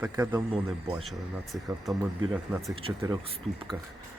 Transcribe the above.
Таке давно не бачили на цих автомобілях, на цих чотирьох ступках.